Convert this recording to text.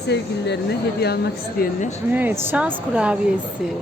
Sevgililerine hediye almak isteyenler. Evet, şans kurabiyesi.